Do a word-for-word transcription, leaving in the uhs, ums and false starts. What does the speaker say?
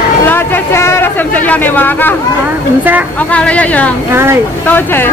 嗱，姐姐，你識唔識印尼話㗎？唔識。我教你一樣。係。多謝。